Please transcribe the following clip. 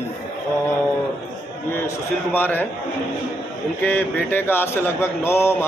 और ये सुशील कुमार हैं, इनके बेटे का आज से लगभग 9 माह।